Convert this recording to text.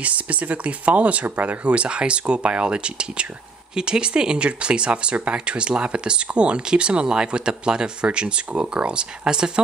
He specifically follows her brother, who is a high school biology teacher. He takes the injured police officer back to his lab at the school and keeps him alive with the blood of virgin schoolgirls. As the film